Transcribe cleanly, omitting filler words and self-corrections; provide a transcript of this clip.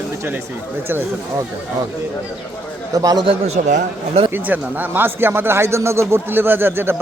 চলেছি। বেচে। ওকে ওকে, তো ভালো থাকবেন সবাই। আপনারা কিনছেন না? না মাছ কি আমাদের হায়দরনগর বর্তুলি বাজার যেটা।